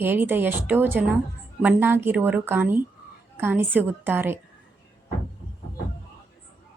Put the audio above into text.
ಹೇಳಿದ ಎಷ್ಟೋ ಜನ ಮಣ್ಣಾಗಿರುವವರು ಕಾಣಸಿಗುತ್ತಾರೆ.